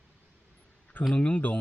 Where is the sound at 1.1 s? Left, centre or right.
Left.